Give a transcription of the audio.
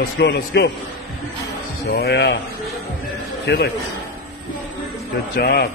Let's go, let's go. So yeah, kill it. Good job.